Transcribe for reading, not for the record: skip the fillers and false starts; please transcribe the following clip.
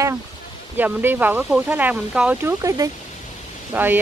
Giờ mình đi vào cái khu Thái Lan mình coi trước cái đi. Rồi.